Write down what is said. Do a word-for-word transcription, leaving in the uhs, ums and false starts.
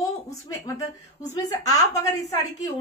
उसमें मतलब उसमें से आप अगर इस साड़ी की।